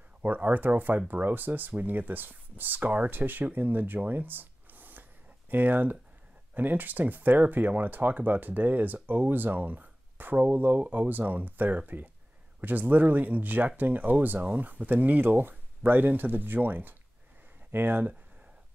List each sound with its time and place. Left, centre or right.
0.2 s speech: right